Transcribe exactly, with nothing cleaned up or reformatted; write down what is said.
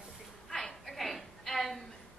Hi, okay. Um,